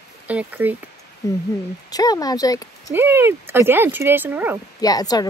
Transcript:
In a creek. Mm-hmm. Trail magic. Yay! Again, 2 days in a row. Yeah, it started.